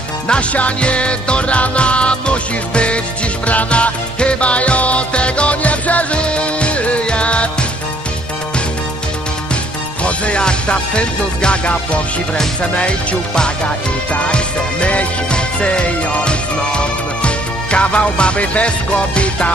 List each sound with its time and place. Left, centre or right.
0.3 s music: left
10.0 s music: left